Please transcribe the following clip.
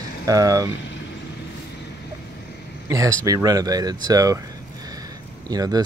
It has to be renovated. So, you know,